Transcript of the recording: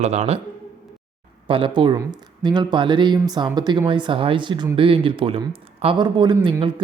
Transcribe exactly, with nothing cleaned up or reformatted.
ഉള്ളതാണ്. പലപ്പോഴും നിങ്ങൾ പലരെയും സാമ്പത്തികമായി സഹായിച്ചിട്ടുണ്ട് എങ്കിൽ പോലും അവർ പോലും നിങ്ങൾക്ക്.